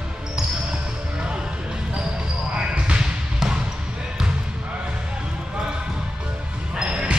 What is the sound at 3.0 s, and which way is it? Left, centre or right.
Basketball bounce, centre.